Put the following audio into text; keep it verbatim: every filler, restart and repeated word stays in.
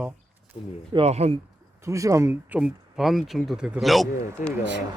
야, 한 두 시간 좀 반 정도 되더라고요. 예, 저희가.